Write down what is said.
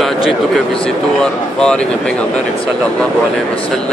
Haxhit duke vizituar varrin e pejgamberit sallallahu alaihi wasallam.